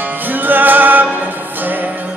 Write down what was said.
Your love never fails.